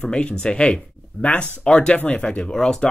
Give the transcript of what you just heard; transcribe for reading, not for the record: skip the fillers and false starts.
Information, say, hey, masks are definitely effective, or else